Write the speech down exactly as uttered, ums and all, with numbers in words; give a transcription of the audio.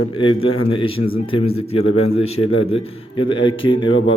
Evde hani eşinizin temizlik ya da benzeri şeylerdir ya da erkeğin eve